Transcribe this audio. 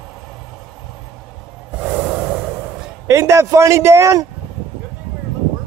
Ain't that funny, Dan?